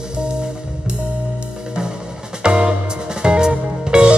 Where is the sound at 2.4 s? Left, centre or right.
Right.